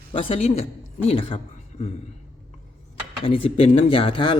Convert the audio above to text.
วาสลีนก็นี่แหละครับ อันนี้สิเป็นน้ำยาทา